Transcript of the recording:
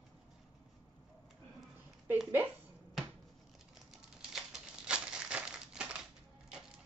Basey base.